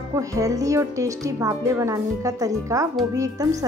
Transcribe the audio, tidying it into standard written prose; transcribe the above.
आपको हेल्दी और टेस्टी भापले बनाने का तरीका, वो भी एकदम।